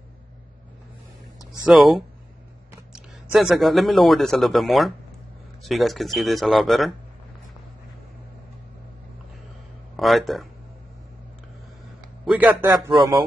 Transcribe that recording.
So, since I got, let me lower this a little bit more so you guys can see this a lot better. All right there. We got that promo.